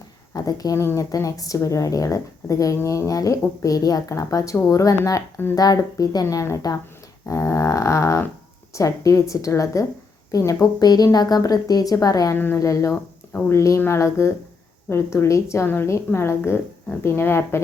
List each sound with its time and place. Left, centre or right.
0.3 s speech: left
6.2 s speech: left
7.3 s a sound: left
8.7 s speech: left
12.3 s a woman's voice: left
12.5 s a woman's voice: left